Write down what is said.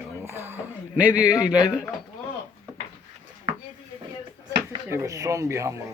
Ne diyor İlayda? Evet, son bir hamur.